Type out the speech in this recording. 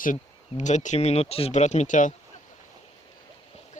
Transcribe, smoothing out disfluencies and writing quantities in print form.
След 2-3 минути с брат ми тя.